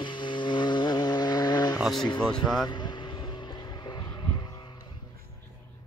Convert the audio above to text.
RC45.